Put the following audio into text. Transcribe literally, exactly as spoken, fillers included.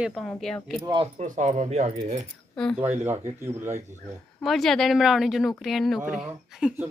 पाँव के आपके। ये तो आस पर साहब अभी आगे है, दवाई लगा के ट्यूब लगाई थी इसमें। मर ज्यादा मराने जो नौकरियां नौकरी। हाँ।